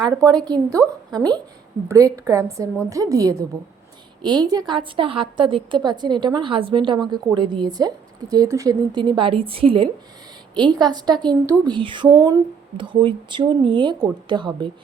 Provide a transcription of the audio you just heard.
তারপরে কিন্তু আমি ব্রেড ক্রাম্বসের মধ্যে দিয়ে দেবো। এই যে কাজটা হাতটা দেখতে পাচ্ছেন, এটা আমার হাজব্যান্ড আমাকে করে দিয়েছে, যেহেতু সেদিন তিনি বাড়ি ছিলেন। এই কাজটা কিন্তু ভীষণ ধৈর্য নিয়ে করতে হবে।